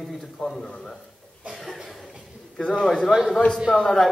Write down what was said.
You to ponder on that. Because otherwise, if I spell that out